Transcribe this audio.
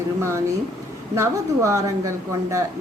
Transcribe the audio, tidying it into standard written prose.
பெருமானே, நவதுவாரங்கள் கொண்ட